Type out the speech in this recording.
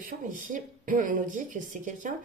Ici nous dit que c'est quelqu'un.